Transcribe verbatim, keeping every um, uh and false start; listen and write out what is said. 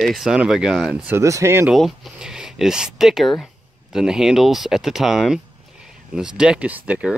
A son of a gun. So this handle is thicker than the handles at the time, and this deck is thicker.